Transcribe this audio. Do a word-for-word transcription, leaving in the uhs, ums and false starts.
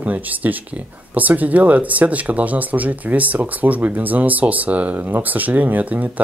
Частички. По сути дела, эта сеточка должна служить весь срок службы бензонасоса, но, к сожалению, это не так.